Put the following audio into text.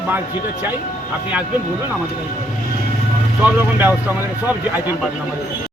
মাছ যেটা চাই আপনি আসবেন, বলবেন, আমাদের কাছে পাবেন। সব রকম ব্যবস্থা আমাদের, সব আইটেম পাবেন আমাদের কাছে।